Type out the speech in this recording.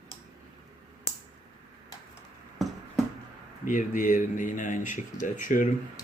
Bir diğerini de yine aynı şekilde açıyorum.